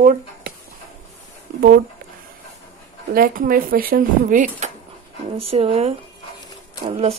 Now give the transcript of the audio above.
Boat Lakme Fashion Week.